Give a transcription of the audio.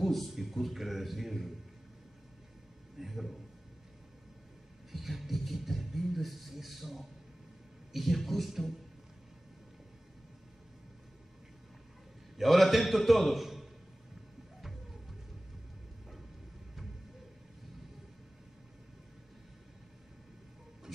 Cus. Y Cus quiere decir negro. Fíjate qué tremendo es eso. Y es justo. Y ahora atentos todos.